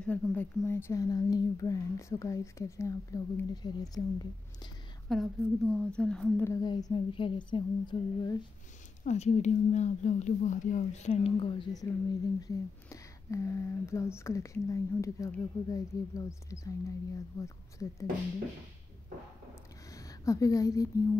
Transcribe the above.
Welcome back to my channel New Brand. So guys, कैसे हैं आप लोग? मेरे खैरियत से होंगे और आप लोगों की दुआओं से अल्हम्दुलिल्लाह गाइस मैं भी खैरियत से हूँ। सो व्यूअर्स, आज की वीडियो में मैं आप लोगों के लिए बहुत ही आउटस्टैंडिंग, गॉर्जियस और अमेजिंग से ब्लाउज कलेक्शन लाई हूँ, जो कि आप लोगों को गाइस ये blouse design ideas बहुत खूबसूरत लगेंगे। काफ़ी गाइस ये न्यू।